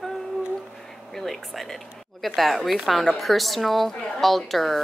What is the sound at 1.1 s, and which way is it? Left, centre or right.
Speech, centre.